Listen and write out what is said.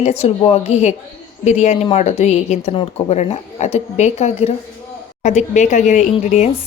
ಸುಲಭವಾಗಿ ಹೇಗೆ ಬಿರಿಯಾನಿ ಮಾಡೋದು ಹೇಗೆ ಅಂತ ನೋಡ್ಕೊಬರೋಣ. ಅದಕ್ಕೆ ಬೇಕಾಗಿರೋ ಇಂಗ್ರೀಡಿಯೆಂಟ್ಸ್.